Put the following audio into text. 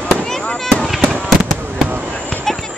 There we go.